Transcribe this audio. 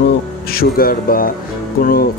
Sugar বা কোনো।